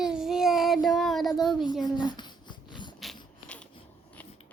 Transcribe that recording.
Ahora 2 millones.